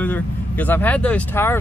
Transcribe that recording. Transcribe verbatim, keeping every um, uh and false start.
Because I've had those tires.